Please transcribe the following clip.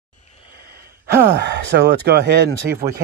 So let's go ahead and see if we